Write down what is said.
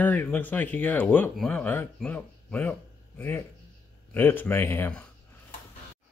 It looks like you got, whoop, well, yeah, it's mayhem.